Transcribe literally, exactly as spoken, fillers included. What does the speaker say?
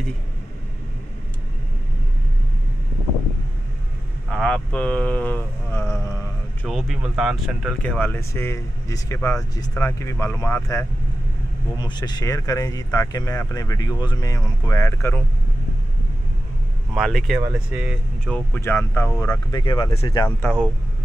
जी। आप जो भी मुल्तान सेंट्रल के हवाले से जिसके पास जिस तरह की भी मालूमात है वो मुझसे शेयर करें जी, ताकि मैं अपने वीडियोज़ में उनको ऐड करूं। मालिक के हवाले से जो कुछ जानता हो, रकबे के हवाले से जानता हो।